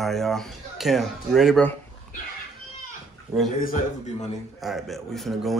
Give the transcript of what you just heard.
All right, y'all. Cam, you ready, bro? Ready? Ready as I ever be, my nigga. All right, bet. We finna go.